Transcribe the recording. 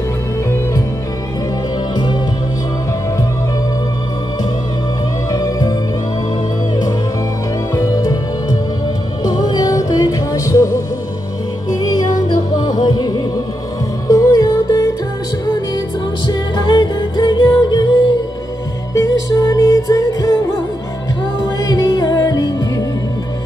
不要对他说一样的话语，不要对他说你总是爱得太忧郁，别说你最渴望他为你而淋雨。